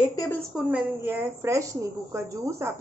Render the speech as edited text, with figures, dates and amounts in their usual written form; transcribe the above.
1 tablespoon मैंने लिया है फ्रेश नींबू का जूस, आप